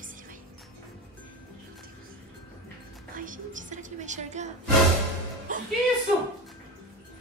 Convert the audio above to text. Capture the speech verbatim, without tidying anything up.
Ai, gente, será que ele vai enxergar? Que que é isso?